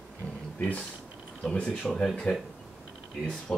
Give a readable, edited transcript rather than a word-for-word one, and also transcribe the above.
This domestic shorthair cat is